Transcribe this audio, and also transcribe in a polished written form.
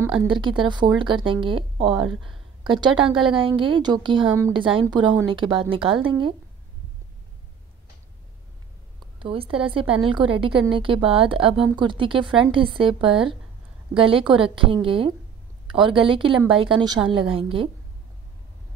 अंदर की तरफ फोल्ड कर देंगे और कच्चा टांका लगाएंगे, जो कि हम डिज़ाइन पूरा होने के बाद निकाल देंगे। तो इस तरह से पैनल को रेडी करने के बाद अब हम कुर्ती के फ्रंट हिस्से पर गले को रखेंगे और गले की लंबाई का निशान लगाएंगे।